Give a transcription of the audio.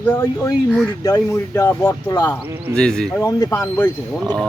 ওই মুড়িটা বটতলা। জি জি। ওই অমনি পান বইছে, অমনি।